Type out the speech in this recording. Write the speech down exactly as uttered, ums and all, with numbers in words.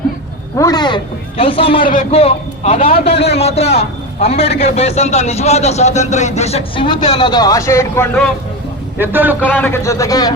ಕೂಡಿ ಕೆಲಸ ಮಾಡಬೇಕು. ಅದಾದಾಗ ಮಾತ್ರ ಅಂಬೇಡ್ಕರ್ ಬಯಸಂತ ನಿಜವಾದ ಸ್ವಾತಂತ್ರ್ಯ ಈ ದೇಶಕ್ಕೆ ಸಿಗುತ್ತೆ ಅನ್ನೋದು ಆಶೆ ಇಟ್ಕೊಂಡು ಎದ್ದೇಳು ಕರ್ನಾಟಕ ಜೊತೆಗೆ.